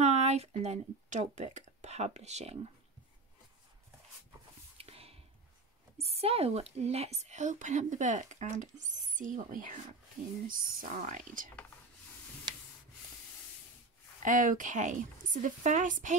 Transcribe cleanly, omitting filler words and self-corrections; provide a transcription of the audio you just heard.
Hive, and then Adult Book Publishing. So let's open up the book and see what we have inside. Okay, so the first page.